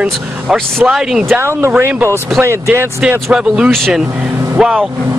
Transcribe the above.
Are sliding down the rainbows playing Dance Dance Revolution while